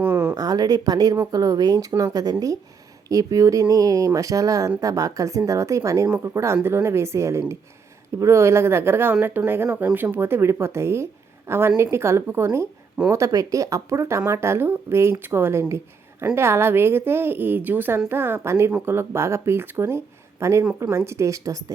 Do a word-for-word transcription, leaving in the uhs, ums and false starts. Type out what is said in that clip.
Already paneer ముక్కలు వేయించుకున్నాం కదండి. ఈ ప్యూరీని మసాలా అంతా బాగా కలిసిన తర్వాత ఈ పన్నీర్ ముక్కలు కూడా అందులోనే వేసేయాలండి. ఇప్పుడు ఇలాగ దగ్గరగా ఉన్నట్టున్నాయి కానీ ఒక నిమిషం పోతే విడిపోతాయి. అవన్నిటిని కలుపుకొని మూత పెట్టి అప్పుడు టమాటాలు వేయించుకోవాలండి. అంటే అలా వేగితే ఈ జ్యూస్ అంతా పన్నీర్ ముక్కల్లోకి బాగా పీల్చుకొని పన్నీర్ ముక్కలు మంచి టేస్ట్ వస్తాయి.